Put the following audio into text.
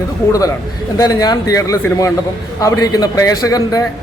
കൂടുതലാണ്. എന്തായാലും ഞാൻ തിയേറ്ററിൽ സിനിമ കണ്ടപ്പം അവിടെ ഇരിക്കുന്ന പ്രേക്ഷകന്റെ